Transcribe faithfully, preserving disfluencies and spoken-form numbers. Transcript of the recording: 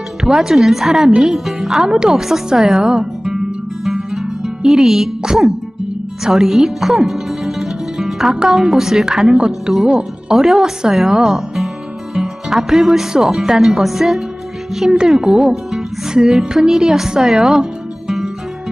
도와주는 사람이 아무도 없었어요. 이리 쿵, 저리 쿵. 가까운 곳을 가는 것도 어려웠어요. 앞을 볼 수 없다는 것은 힘들고 슬픈 일이었어요.